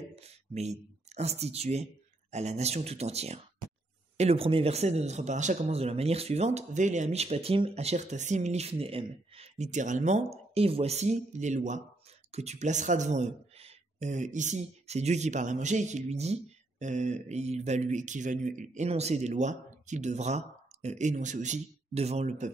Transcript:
mais instituée à la nation tout entière. Et le premier verset de notre paracha commence de la manière suivante: Ve'ele hamishpatim asher tasim lifnehem. Littéralement, et voici les lois que tu placeras devant eux. Ici, c'est Dieu qui parle à Moshe et qui lui dit qu'il va lui énoncer des lois qu'il devra énoncer aussi devant le peuple.